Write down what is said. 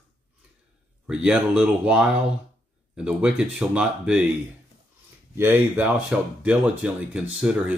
For yet a little while, and the wicked shall not be. Yea, thou shalt diligently consider his